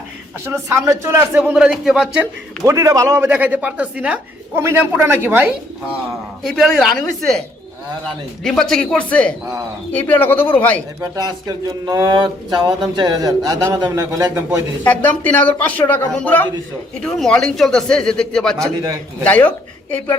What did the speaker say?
আসলে সামনে চলে আসছে বন্ধুরা, দেখতে পাচ্ছেন। বডিটা ভালোভাবে দেখাইতে পারতেছি না। কমি নেমপুটা নাকি ভাই? হ্যাঁ। এই পেয়ারা রানিং হয়েছে? হ্যাঁ, রানিং। ডিম বাচ্চা কি করছে? হ্যাঁ। এই পেয়ারটা কত বড় ভাই? এই পেয়ারটা আজকের জন্য চাওয়া দাম 4000, আর দামাদামি না করলে একদম 3500। একদম 3500 টাকা। হ্যাঁ, বন্ধুরা, 3500। একটু মর্নিং চলতেছে যে দেখতে পাচ্ছেন। মাদিরা একটু। যাই হোক, এই পেয়ারটা।